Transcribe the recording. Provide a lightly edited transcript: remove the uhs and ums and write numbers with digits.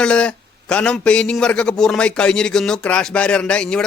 ഉള്ളത്. കാരണം പെയിന്റിംഗ് വർക്കൊക്കെ പൂർണ്ണമായി കഴിഞ്ഞിരിക്കുന്നു ക്രാഷ് ബാരിയറിന്റെ. ഇനി ഇവിടെ.